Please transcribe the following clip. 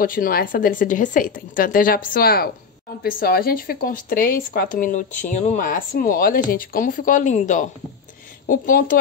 Continuar essa delícia de receita. Então, até já, pessoal! Então, pessoal, a gente ficou uns 3, 4 minutinhos no máximo. Olha, gente, como ficou lindo, ó. O ponto